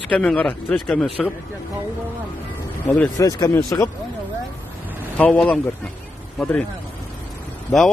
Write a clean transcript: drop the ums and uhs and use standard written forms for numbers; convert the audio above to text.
Встречкамен қара, встречкамен шығып. Смотри, встречкамен шығып, тауып аламын, говорит. Смотри.